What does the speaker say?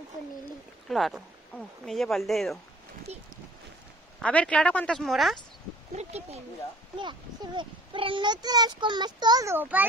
Claro. Oh, me lleva el dedo. Sí. A ver, Clara, ¿cuántas moras? Mira que tengo. Mira, se ve. Pero no te las comas todo, ¿vale?